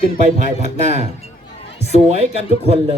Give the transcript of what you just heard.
ขึ้นไปภายภาคหน้า สวยกันทุกคนเลย